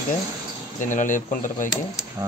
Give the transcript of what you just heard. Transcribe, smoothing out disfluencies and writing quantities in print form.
అంటే దీన్ని ఇలా లేపుకుంటారు పైకి.